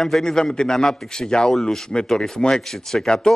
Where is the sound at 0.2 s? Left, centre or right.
Centre.